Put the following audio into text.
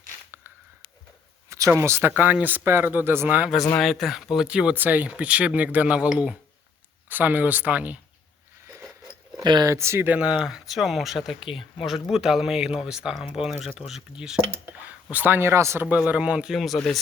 В цьому стакані спереду, де ви знаєте, полетів оцей підшипник, де на валу. Самий останній. Ці, де на цьому, ще такі можуть бути, але ми їх нові ставимо, бо вони вже теж підійшли. Останній раз робили ремонт ЮМЗа десь.